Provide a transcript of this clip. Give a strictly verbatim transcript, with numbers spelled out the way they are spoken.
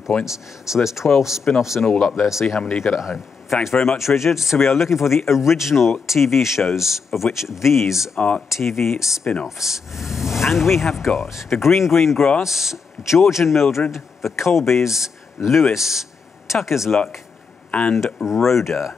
Points. So there's twelve spin-offs in all up there. See how many you get at home. Thanks very much, Richard. So we are looking for the original T V shows of which these are T V spin-offs. And we have got The Green Green Grass, George and Mildred, The Colbys, Lewis, Tucker's Luck, and Rhoda.